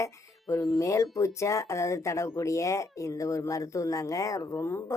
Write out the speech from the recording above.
ஒரு மேல் பூச்சா அதாவது தடவக்கூடிய இந்த ஒரு மருத்துவம் தாங்க. ரொம்ப